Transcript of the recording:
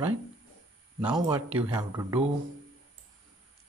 Right? Now what you have to do,